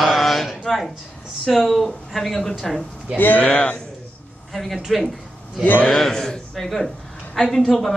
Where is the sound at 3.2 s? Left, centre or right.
Left.